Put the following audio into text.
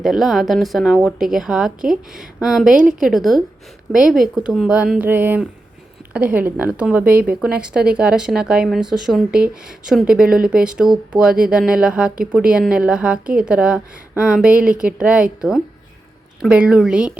ಇದೆಲ್ಲ ಅದನ್ನು ಸಹ ನಾವು ಒಟ್ಟಿಗೆ ಹಾಕಿ ಬೇಯಲಿಕ್ಕಿಡೋದು. ಬೇಯಬೇಕು ತುಂಬ, ಅಂದರೆ ಅದೇ ಹೇಳಿದ್ನಲ್ಲ, ತುಂಬ ಬೇಯಬೇಕು. ನೆಕ್ಸ್ಟ್ ಅದಕ್ಕೆ ಅರಶಿನ, ಕಾಯಿ ಮೆಣಸು, ಶುಂಠಿ, ಶುಂಠಿ ಬೆಳ್ಳುಳ್ಳಿ ಪೇಸ್ಟು, ಉಪ್ಪು ಅದು ಇದನ್ನೆಲ್ಲ ಹಾಕಿ, ಪುಡಿಯನ್ನೆಲ್ಲ ಹಾಕಿ ಈ ಥರ ಬೇಯಲಿಕ್ಕಿಟ್ಟರೆ ಆಯಿತು. ಬೆಳ್ಳುಳ್ಳಿ.